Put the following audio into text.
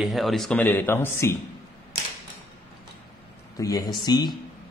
है और इसको मैं ले लेता हूं सी, तो ये है सी।